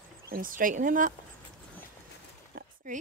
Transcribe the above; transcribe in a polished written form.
And straighten him up. That's three.